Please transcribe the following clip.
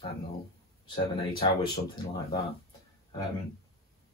I don't know, 7-8 hours, something like that.